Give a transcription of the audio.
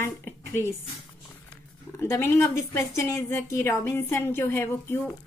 Trees. The meaning of this question is कि Robinson जो है वो क्यों